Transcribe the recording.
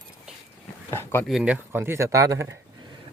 ก่อนอื่นเดี๋ยวก่อนที่สตาร์ทนะฮะ